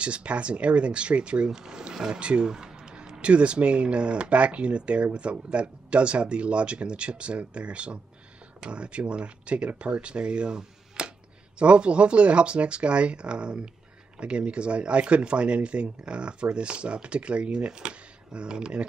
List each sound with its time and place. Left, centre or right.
0.0 s speech: right
1.5 s speech: centre